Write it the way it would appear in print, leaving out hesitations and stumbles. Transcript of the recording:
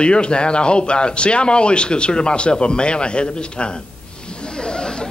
Years now, and I hope, I'm always considered myself a man ahead of his time.